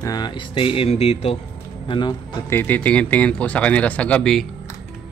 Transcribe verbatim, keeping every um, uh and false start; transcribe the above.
Na stay in dito. Ano, titingin-tingin po sa kanila sa gabi.